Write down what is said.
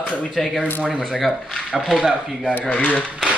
That we take every morning, which I pulled out for you guys right here.